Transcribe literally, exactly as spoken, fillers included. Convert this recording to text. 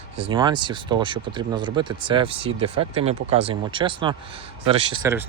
З нюансів, з того, що потрібно зробити, це всі дефекти ми показуємо чесно. Зараз ще сервіс.